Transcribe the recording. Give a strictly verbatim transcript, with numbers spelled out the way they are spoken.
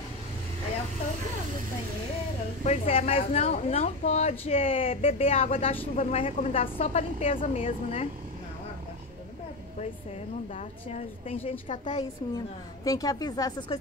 Aí é o que tá usando no banheiro. Pois é, mas não, não pode é, beber água da chuva, não é recomendado, só para limpeza mesmo, né? Não, água da chuva não bebe. Pois é, não dá. Tinha, tem gente que até isso, menina. Não. Tem que avisar essas coisas.